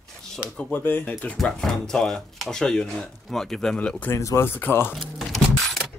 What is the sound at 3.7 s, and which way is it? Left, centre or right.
Speech, left.